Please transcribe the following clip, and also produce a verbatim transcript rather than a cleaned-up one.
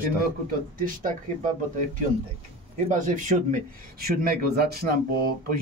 W tym roku to też tak chyba, bo to jest piątek. Chyba że w siódmy, siódmego zaczynam, bo później.